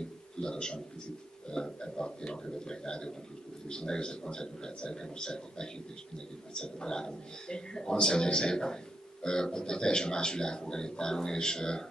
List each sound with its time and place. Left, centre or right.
0.4 s a man's voice: centre